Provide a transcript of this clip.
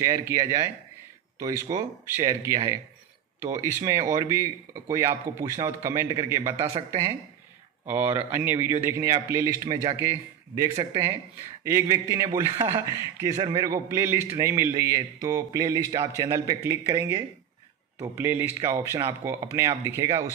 Share किया जाए, तो इसको शेयर किया है। तो इसमें और भी कोई आपको पूछना हो तो कमेंट करके बता सकते हैं, और अन्य वीडियो देखने आप प्लेलिस्ट में जाके देख सकते हैं। एक व्यक्ति ने बोला कि सर मेरे को प्लेलिस्ट नहीं मिल रही है, तो प्लेलिस्ट आप चैनल पे क्लिक करेंगे तो प्लेलिस्ट का ऑप्शन आपको अपने आप दिखेगा। उस